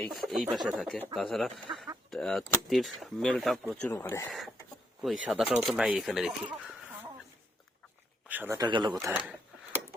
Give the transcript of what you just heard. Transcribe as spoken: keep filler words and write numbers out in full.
এই পাশে থাকে। তাছাড়া তিতির মেলটা প্রচুর মারে। কই সাদাটাও তো নাই এখানে, দেখি সাদাটা গেল কোথায়?